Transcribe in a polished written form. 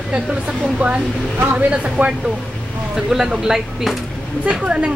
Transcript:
Kagtulo sa kung kuan. Kami na sa kwarto. Sa gulan og light pink. Unsay ko anang.